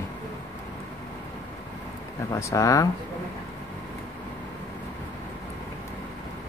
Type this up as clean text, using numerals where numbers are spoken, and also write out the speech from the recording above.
Kita pasang.